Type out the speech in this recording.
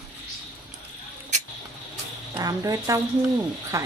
ตามด้วยเต้าหู้ไข่